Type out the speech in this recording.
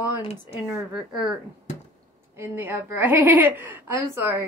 Wands in reverse, in the upright. I'm sorry.